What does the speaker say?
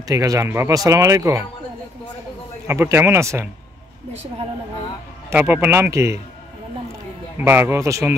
থেকে জানবো। আপু আসসালামু আলাইকুম। আপু কেমন আছেন? বেশি ভালো না ভাই। তারপর আপনার নাম কি? আমার নাম মায়া। বা কত সুন্দর।